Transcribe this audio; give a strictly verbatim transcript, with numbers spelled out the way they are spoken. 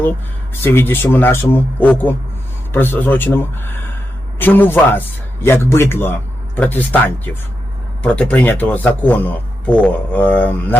Всевидящому нашому оку просроченому. Чому вас, як бидло протестантів, проти прийнятого закону по е,